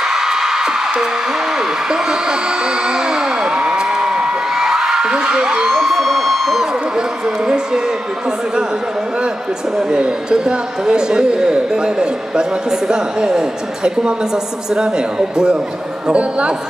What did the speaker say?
동현 씨의 그 키스가, 동현 씨의 그 키스가 괜찮아요. 예. 좋다. 동현 씨의 그 네네네. 마지막 키스가 네네. 참 달콤하면서 씁쓸하네요. 뭐야? The last